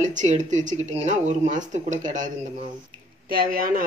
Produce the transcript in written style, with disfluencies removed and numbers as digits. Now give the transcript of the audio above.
சலிச்சு எடுத்து வச்சுக்கிட்டிங்கன்னா ஒரு மாதத்துக்கு கூட கெடாது இந்த மாவு. தேவையான.